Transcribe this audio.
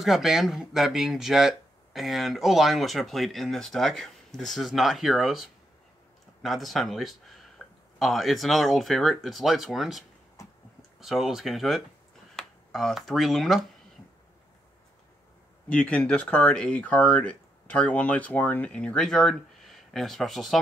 Got banned, that being Jet and O-Line, which I played in this deck. This is not Heroes. Not this time, at least. It's another old favorite. It's Lightsworns. So let's get into it. 3 Lumina. You can discard a card, target one Lightsworn in your graveyard, and a special summon.